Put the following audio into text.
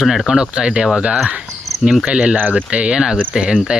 ನಡ್ಕೊಂಡು ಹೋಗ್ತಾ ಇದ್ದೆ ಅವಾಗ, ನಿಮ್ಮ ಕೈಲೆಲ್ಲ ಆಗುತ್ತೆ, ಏನಾಗುತ್ತೆ ಅಂತ.